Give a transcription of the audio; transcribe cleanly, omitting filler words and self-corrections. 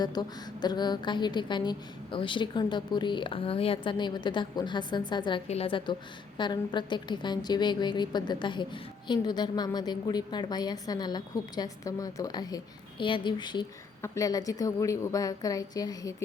जातो, तर काही ठिकाणी श्रीखंडपुरी याचा नैवेद्य दाखवून हा सण साजरा केला जातो. कारण प्रत्येक ठिकाणची वेगवेगळी पद्धत आहे. हिंदू धर्मामध्ये गुढीपाडवा या सणाला खूप जास्त महत्त्व आहे. या दिवशी आपल्याला जिथं गुढी उभा करायची आहे.